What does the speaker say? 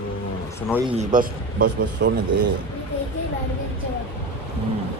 सुनोई बस बस बस सोने दे।